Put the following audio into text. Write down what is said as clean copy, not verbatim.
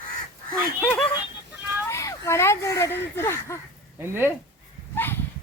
మన చూడు ఎటు చూస్తున్నా. ఏంది?